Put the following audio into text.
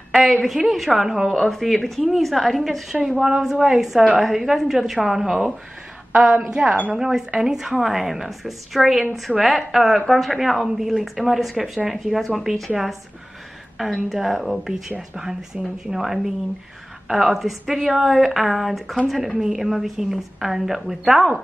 A bikini try on haul of the bikinis that I didn't get to show you while I was away. So I hope you guys enjoy the try on haul. Yeah, I'm not gonna waste any time. Let's get straight into it. Go and check me out on the links in my description if you guys want BTS and, well, BTS behind the scenes, you know what I mean, of this video and content of me in my bikinis and without.